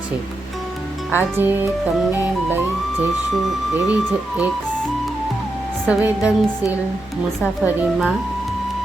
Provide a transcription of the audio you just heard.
છે. આજે તમને લઈ જઈશું એવી જ એક સંવેદનશીલ મુસાફરીમાં.